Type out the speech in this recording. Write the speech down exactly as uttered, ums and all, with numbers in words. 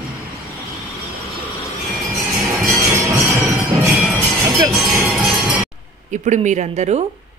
ఇప్పుడు మీరందరూ.